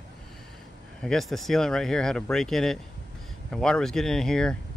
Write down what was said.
I guess the sealant right here had a break in it and water was getting in here.